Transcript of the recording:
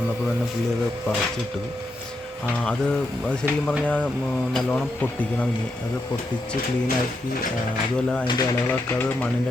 വന്നപ്പോൾ തന്നെ പുള്ളി അത് പറിച്ചിട്ടു. അത് ശരിക്കും പറഞ്ഞാൽ നല്ലോണം പൊട്ടിക്കണം. ഇനി അത് പൊട്ടിച്ച് ക്ലീനാക്കി, അതുമല്ല അതിന്റെ ഇലകളൊക്കെ അത് മണ്ണിന്റെ.